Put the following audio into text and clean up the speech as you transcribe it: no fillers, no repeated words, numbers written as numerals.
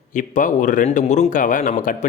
இப்போ ஒரு 2 முருங்காவை நம்ம கட் பண்ணி.